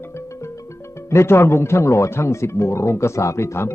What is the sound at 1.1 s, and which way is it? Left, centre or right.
Speech, left.